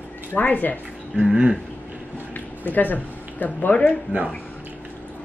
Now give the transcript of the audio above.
Why is it? Mm-hmm. Because of the butter? No.